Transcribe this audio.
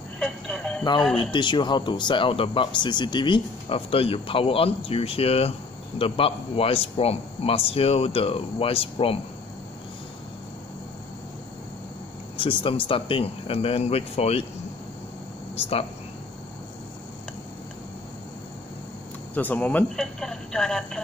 Now we teach you how to set out the bulb CCTV. After you power on, you hear the bulb voice prompt. Must hear the voice prompt. System starting, and then wait for it start. Just a moment. System startup.